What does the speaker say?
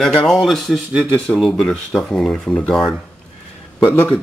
I got all this, just a little bit of stuff on there from the garden. But look at